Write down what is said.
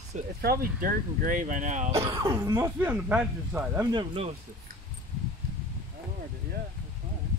It's probably dirt and gray by now. It must be on the passenger side. I've never noticed it. I don't know. Yeah, it's fine.